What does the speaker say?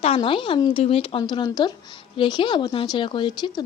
তা নয়, আমি 2 মিনিট অন্তর অন্তর রেখে আবার নাড়াচাড়া করে দিচ্ছি। তো।